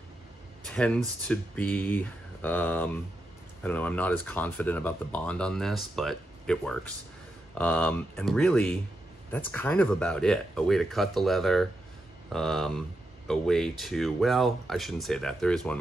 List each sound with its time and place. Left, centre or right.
0.7 s speech: centre